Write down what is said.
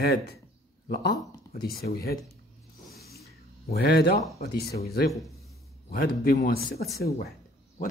هاد ال a غادي يساوي هادي، وهذا غادي يساوي zéro، وهاد b moins c غتساوي واحد.